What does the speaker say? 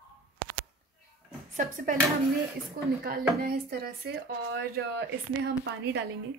सबसे पहले हमने इसको निकाल लेना है इस तरह से और इसमें हम पानी डालेंगे।